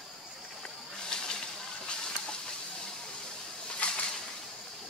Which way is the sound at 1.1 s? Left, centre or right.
Left.